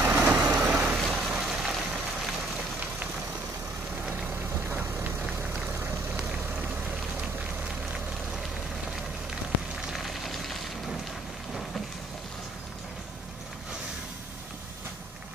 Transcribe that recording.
(no speech)